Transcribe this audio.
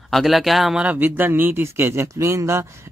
अगला क्या है हमारा, with the neat sketch explain the